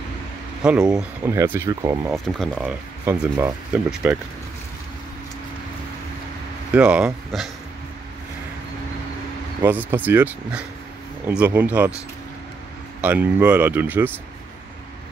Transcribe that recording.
Hallo und herzlich willkommen auf dem Kanal von Simba, dem Ridgeback. Ja, was ist passiert? Unser Hund hat einen Mörderdünnschiss.